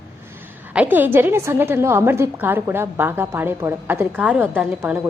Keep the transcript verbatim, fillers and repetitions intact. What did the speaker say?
అయితే జరిగిన సంఘటనలో అమర్దీప్ కారు కూడా బాగా పాడైపోవడం, అతని కారు అద్దాల్ని పగలగొ.